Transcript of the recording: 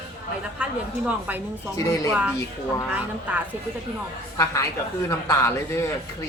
ใบละพันเหรียญพี่น้องใบหนึ่งสอง สิได้ หมื่นกว่า เรทดีกว่า หายน้ำตาเสียไปจ้ะพี่น้อง ถ้าหายก็คือน้ำตาเลยเด้อ